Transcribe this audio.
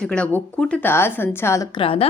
ಒಕ್ಕೂಟದ ಸಂಚಾಲಕರಾದ.